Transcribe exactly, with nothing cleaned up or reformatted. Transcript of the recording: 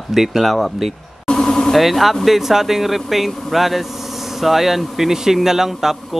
Update na lang ako, update. And update sa ating repaint, brothers. So ayan, finishing na lang, top coat.